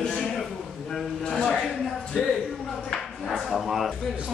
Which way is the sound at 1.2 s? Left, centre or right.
Left.